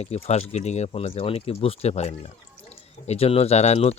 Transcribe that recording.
কি ফার্স্ট গ্রেডিংয়ের পোনা দেয়, অনেকে বুঝতে পারেন না। এজন্য যারা নতুন।